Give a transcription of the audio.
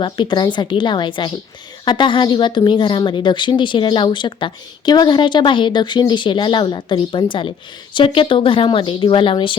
पितरांसाठी लावायचा आहे. आता हा दिवा तुम्ही घरामध्ये दक्षिण दिशेला लावू शकता किंवा घराच्या बाहेर दक्षिण दिशेला लावला तरी पण चालेल. शक्यतो घरामध्ये दिवा लावणे.